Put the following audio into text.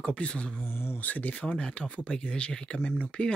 En plus, on se défend. Attends, faut pas exagérer quand même non plus.